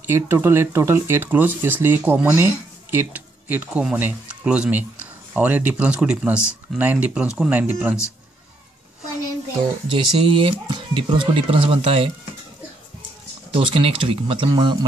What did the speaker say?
8 total 8 total 8 close, इसलिए common है, 8 8 common है क्लोज में, और ये डिफरेंस को डिफरेंस, 9 डिफरेंस को 9 डिफरेंस। तो जैसे ही ये डिफरेंस को डिफरेंस बनता है तो उसके नेक्स्ट वीक मतलब।